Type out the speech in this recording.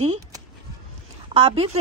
आप भी।